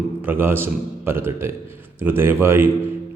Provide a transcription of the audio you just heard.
പ്രകാശം പരത്തട്ടെ. നിങ്ങൾ ദയവായി.